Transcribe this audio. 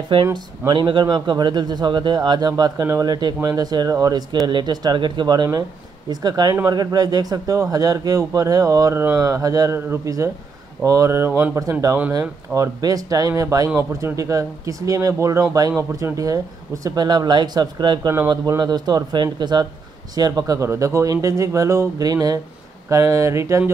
Friends, money maker में आपका भरे दिल से स्वागत है। आज हम बात करने वाले टेक महिंद्रा शेयर और इसके लेटेस्ट टारगेट के बारे में। इसका current market price देख सकते हो 1000 के ऊपर है और 1000 रुपीज़ है और 1% डाउन है और बेस्ट टाइम है बाइंग अपॉर्चुनिटी का। किस लिए मैं बोल रहा हूँ बाइंग अपॉर्चुनिटी है, उससे पहले आप लाइक सब्सक्राइब करना मत भूलना दोस्तों, और फ्रेंड के साथ शेयर पक्का करो। देखो intrinsic value green है, रिटर्न।